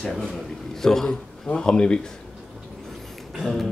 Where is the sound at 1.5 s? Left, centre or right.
Centre.